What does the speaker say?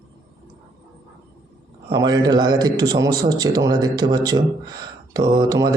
আমার এটা লাগাতে একটু সমস্যা হচ্ছে, তোমরা দেখতে পাচ্ছ। তো তোমাদের।